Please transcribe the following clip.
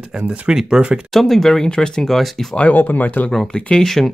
And that's really perfect. Something very interesting, guys, if I open my Telegram application